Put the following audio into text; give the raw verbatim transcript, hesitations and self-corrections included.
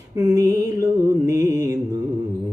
నీలో నేను.